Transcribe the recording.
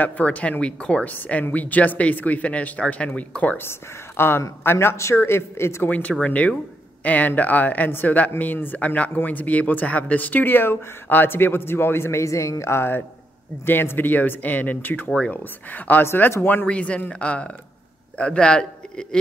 Up for a 10-week course, and we just basically finished our 10-week course. I'm not sure if it's going to renew, and so that means I'm not going to be able to have this studio to be able to do all these amazing dance videos and tutorials. So that's one reason that